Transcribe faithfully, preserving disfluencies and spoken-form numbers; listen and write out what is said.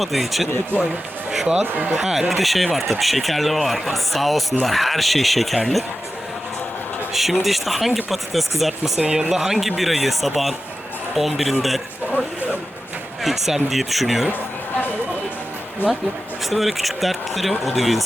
Olmadığı için şu an ha bir de şey var tabii, şekerleme var. Sağ olsunlar, her şey şekerli. Şimdi işte hangi patates kızartmasının yanında hangi birayı sabahın on birinde içsem diye düşünüyorum. İşte böyle küçük dertleri oluyor.